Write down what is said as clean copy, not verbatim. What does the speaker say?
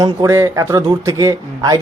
Phone করে এতটা দূর থেকে।